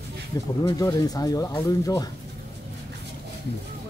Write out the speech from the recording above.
Nws pum lub ntsuab xav yuav au lub ntsuab.